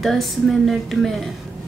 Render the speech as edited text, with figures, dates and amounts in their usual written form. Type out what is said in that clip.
10 minute में।